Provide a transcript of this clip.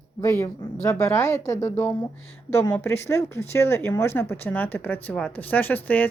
Ви її забираєте додому, додому прийшли, включили і можна починати працювати. Все, що стається.